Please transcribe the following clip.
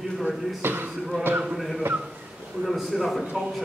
Together, I guess, and we said, right, we're going to set up a culture.